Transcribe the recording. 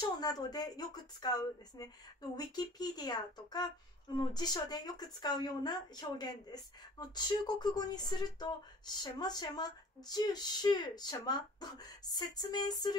書などでよく使うですね、ウィキペディアとか辞書でよく使うような表現です。中国語にすると、什么什么就是什么と説明する。